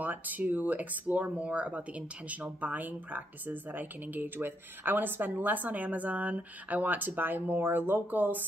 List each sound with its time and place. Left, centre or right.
0.0 s speech: right